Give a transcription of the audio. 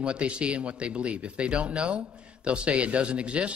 What they see and what they believe. If they don't know, they'll say it doesn't exist.